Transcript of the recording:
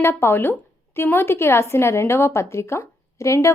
పౌలు తిమోతికి రాసిన రెండవ పత్రిక 2వ.